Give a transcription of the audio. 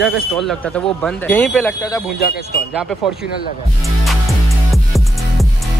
का स्टॉल लगता था वो बंद है। यहीं पे लगता था भुंजा का स्टॉल, जहाँ पे फॉर्च्यूनर लगा है।